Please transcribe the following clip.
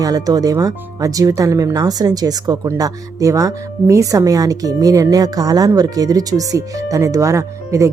దేవా మా జీవితాన్ని మేము నాశనం చేసుకోకుండా దేవా మీ సమయానికి మీ నిర్ణయ కాలాన్ని వరకు ఎదురు చూసి దాని ద్వారా మీ దగ్గర.